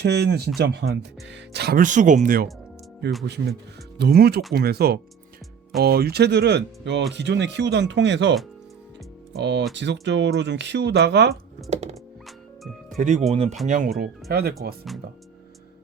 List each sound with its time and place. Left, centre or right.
0.0 s speech: right
9.4 s speech: right
11.7 s speech: right
12.2 s music: centre
13.0 s speech: right